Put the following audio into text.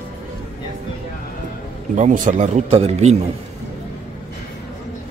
Vamos a la ruta del vino.